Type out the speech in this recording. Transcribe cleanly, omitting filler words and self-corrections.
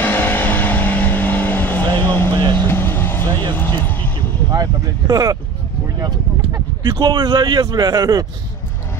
Зовем, блядь. Заезд в честь пики, блядь. А, это, блядь, хуйня. Пиковый заезд, бля.